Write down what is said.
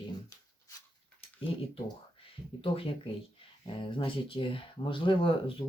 І итог. Итог який? Значить, можливо,